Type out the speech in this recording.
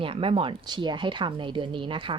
เนี่ยแม่หมอนเชียร์ให้ทำในเดือนนี้นะคะ